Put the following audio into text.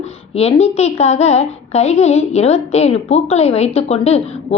எண்ணிக்கைக்காக கைகளில் 27 பூக்களை வைத்துக்கொண்டு.